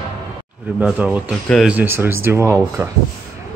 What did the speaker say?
Ребята, вот такая здесь раздевалка.